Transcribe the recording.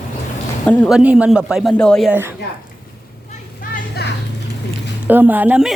วันนี้มันบ่ไปบ้านดอยอะ เออ หมานะแม่